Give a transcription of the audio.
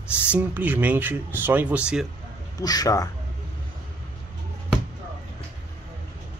Simplesmente só em você puxar.